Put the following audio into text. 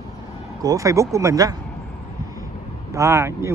Của Facebook của mình đó. Đó, như.